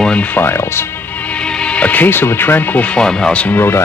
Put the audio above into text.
Warren Files. A case of a tranquil farmhouse in Rhode